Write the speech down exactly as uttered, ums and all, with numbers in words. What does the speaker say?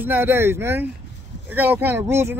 Nowadays, man. They got all kind of rules and